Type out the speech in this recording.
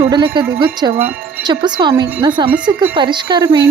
చూడలేక దిగొచ్చావా? చెప్పు స్వామి, నా సమస్యకు పరిష్కారం ఏంటి?